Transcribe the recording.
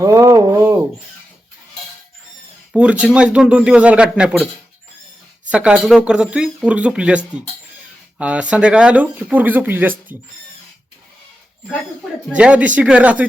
हो हो, पोरची माझी दोन दोन दिवस झाला गाठ नाही पडत. सकाळचं लवकर जातोय, पोरगी झोपलेली असती. संध्याकाळी आलो की पोरगी झोपलेली असती. गाठच पडत नाही. ज्या दिवशी घर राहतोय.